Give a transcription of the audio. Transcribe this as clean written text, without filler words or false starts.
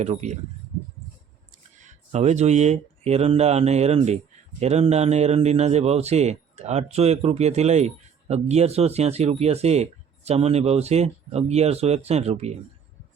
રૂપિયા. હવે જોઈએ એરંડા અને એરંડી. એરંડા અને એરંડીના જે ભાવ છે 801 રૂપિયાથી લઈ 1186 રૂપિયા છે. સામાન્ય ભાવ છે 1161 રૂપિયા.